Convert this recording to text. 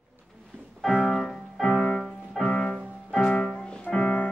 (no speech)